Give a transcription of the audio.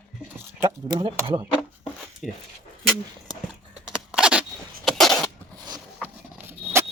এটা দুজন হলে ভালো হয়। কি রে?